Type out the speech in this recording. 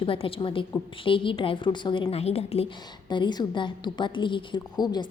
अजिबात त्याच्यामध्ये कुठलेही ड्रायफ्रूट्स वगैरे नाही घातले तरीसुद्धा तुपातली ही खीर खूप जास्त.